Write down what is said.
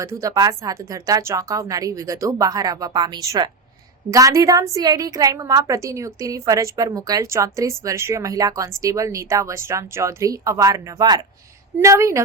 વધુ તપાસ હાથ ધરતા ચોંકાવનારી વિગતો બહાર આવવા પામી છે. ગાંધીધામ સીઆઈડી ક્રાઇમમાં પ્રતિનિયુક્તિની ફરજ પર મુકાયેલ 34 વર્ષીય મહિલા કોન્સ્ટેબલ નીતા વશરામ ચૌધરી અવારનવાર નવી નવી